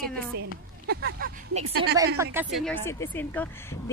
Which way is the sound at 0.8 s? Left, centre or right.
Right.